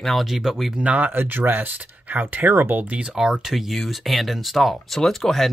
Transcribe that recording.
Technology, but we've not addressed how terrible these are to use and install. So let's go ahead.